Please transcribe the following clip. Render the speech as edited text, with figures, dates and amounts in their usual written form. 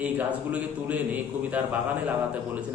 এই গাছগুলোকে তুলে এনে কবি তার বাগানে লাগাতে বলেছেন।